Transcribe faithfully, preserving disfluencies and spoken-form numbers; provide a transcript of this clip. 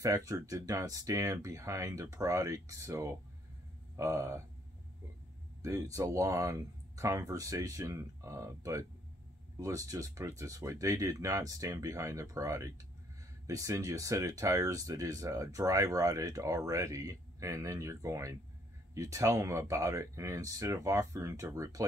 Manufacturer did not stand behind the product, so uh, it's a long conversation, uh, but let's just put it this way. They did not stand behind the product. They send you a set of tires that is uh, dry rotted already, and then you're going, you tell them about it, and instead of offering to replace